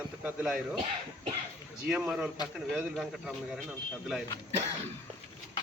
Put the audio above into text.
ఎంత పెద్ద lawyer, GMR వాళ్ళ పక్కన వేదుల వెంకటరమణ గారని అంత పెద్ద లాయరు.